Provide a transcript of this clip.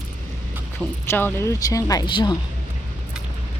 Khoom rau li lub tsheb nqaim zog.